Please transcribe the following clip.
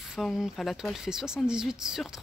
Enfin, la toile fait 78 sur